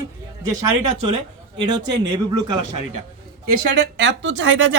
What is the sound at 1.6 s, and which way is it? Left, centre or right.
Speech, centre.